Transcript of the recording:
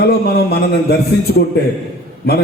మనలో మనం మనల్ని దర్శించుకుంటే మన.